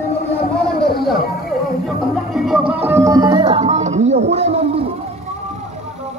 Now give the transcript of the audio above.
Iyo, hure nambiri.